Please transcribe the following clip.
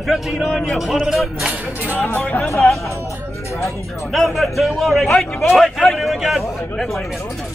59, you want a minute? 59 Warwick number. Number 2 Warwick. Eight, you boy. Eight, again.